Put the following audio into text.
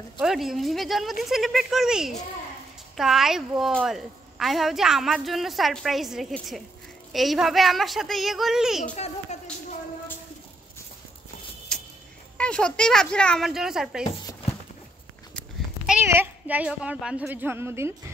ও রিমঝিমের জন্মদিন সেলিব্রেট করবি? তাই বল, আমি ভাবছি আমার জন্য সারপ্রাইজ রেখেছে, এইভাবে আমার সাথে ইয়ে করলি। আমি সত্যিই ভাবছিলাম আমার জন্য সারপ্রাইজ। এনিওয়ে যাই হোক, আমার বান্ধবীর জন্মদিন।